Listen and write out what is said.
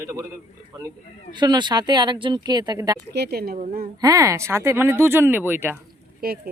শোনো, সাথে আরেকজন কে তাকে কেটে নেব না? হ্যাঁ, সাথে মানে দুজন নেবো এটা। কে কে?